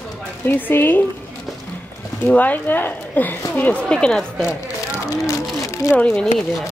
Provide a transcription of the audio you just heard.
You see? You like that? You just picking up stuff. You don't even need that.